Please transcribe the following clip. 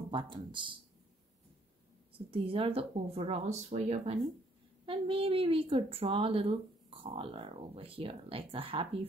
Buttons. So these are the overalls for your bunny. And maybe we could draw a little collar over here, like a happy